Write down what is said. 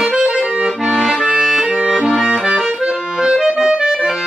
(no speech)